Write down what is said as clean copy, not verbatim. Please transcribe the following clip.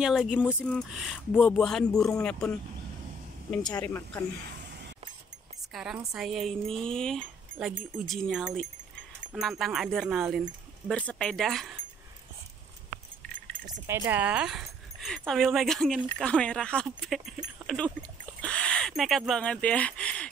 Lagi musim buah-buahan, burungnya pun mencari makan. Sekarang saya ini lagi uji nyali, menantang adrenalin, bersepeda sambil megangin kamera HP. Aduh, nekat banget ya.